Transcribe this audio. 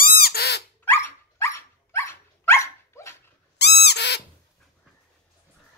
(no speech)